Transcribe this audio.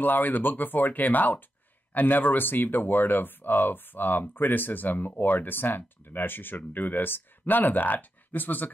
Lowery the book before it came out and never received a word of criticism or dissent. Dinesh, you shouldn't do this. None of that. This was a